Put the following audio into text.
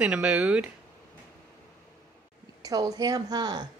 In a mood. You told him, huh?